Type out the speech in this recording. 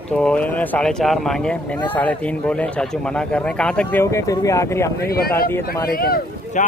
तो इन्होंने 4.5 मांगे, मैंने 3.5 बोले, चाचू मना कर रहे हैं। कहाँ तक दोगे फिर भी आखिरी हमने भी बता दिए तुम्हारे के।